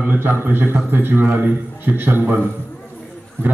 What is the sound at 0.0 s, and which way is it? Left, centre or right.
A man's voice, right.